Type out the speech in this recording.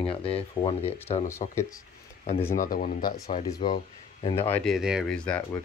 Out there for one of the external sockets, and there's another one on that side as well. And the idea there is that we're